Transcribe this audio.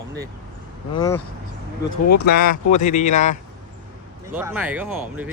มดิ เออ YouTube นะ พูดให้ดีนะ รถใหม่ก็หอมดิ